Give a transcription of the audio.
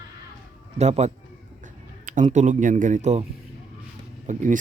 Dapat ang tunog niyan ganito. Pag